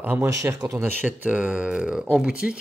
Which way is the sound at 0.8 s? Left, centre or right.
Right.